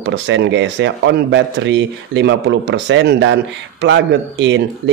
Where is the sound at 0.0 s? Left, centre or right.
Right.